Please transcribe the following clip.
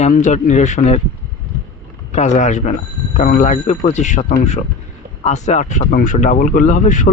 জ্যামজট নিরসনের কাজে আসবে না, কারণ লাগবে 25%, আছে 8%, ডাবল করলে হবে।